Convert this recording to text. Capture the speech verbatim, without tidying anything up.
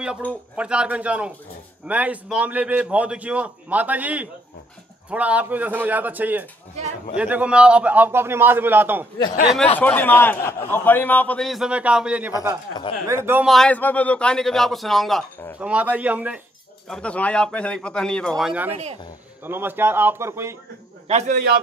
अपनू प्रचार करना चाह रहा हूँ। मैं इस मामले पे बहुत दुखी हूँ। माता जी थोड़ा आपको दर्शन हो जाए तो अच्छा ही है। ये देखो मैं आप, आपको अपनी माँ से बुलाता हूँ। ये मेरी छोटी माँ है और बड़ी माँ पता नहीं इस समय कहाँ, मुझे नहीं पता। मेरी दो माँ है, इस पर मैं दो कहानी कभी आपको सुनाऊंगा। तो माता जी हमने कविता सुनाई, आपको ऐसा पता नहीं है, भगवान जाने। तो नमस्कार। आपको कोई कैसे लगी आप?